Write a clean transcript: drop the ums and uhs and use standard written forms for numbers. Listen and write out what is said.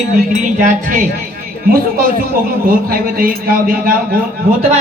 દીકરીની જાત છે. હું શું કહું છું, કોકનું ઢોર ખાયું હોય તો એક ગાવ બે ગાવ ગોતવા.